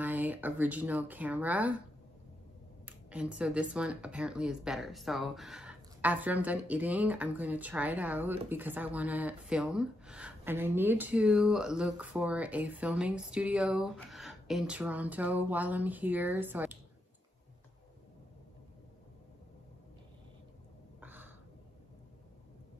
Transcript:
My original camera. And so this one apparently is better. So after I'm done eating, I'm going to try it out because I want to film and I need to look for a filming studio in Toronto while I'm here. So.